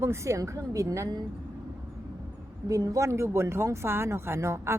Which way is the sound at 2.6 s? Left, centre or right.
Right.